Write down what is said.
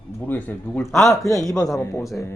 모르겠어요. 누굴 아, 그냥 2번, 4번 뽑으세요.